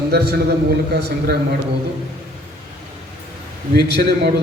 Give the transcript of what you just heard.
ಸಂದರ್ಶನದ ಮೂಲಕ ಸಂಗ್ರಹ ಮಾಡ್ಬೋದು, ವೀಕ್ಷಣೆ ಮಾಡೋದು.